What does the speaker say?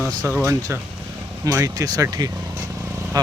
सर्वांच्या माहितीसाठी. हा.